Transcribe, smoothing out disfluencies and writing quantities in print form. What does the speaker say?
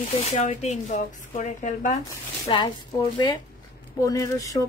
নিতে চাও এটা ইনবক্স করে ফেলবা। প্রাইস পড়বে 1500।